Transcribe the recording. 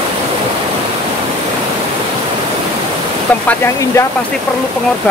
Tempat yang indah pasti perlu pengorbanan.